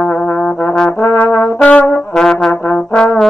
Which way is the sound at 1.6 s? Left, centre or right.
Left.